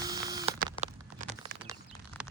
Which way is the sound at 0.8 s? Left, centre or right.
Centre.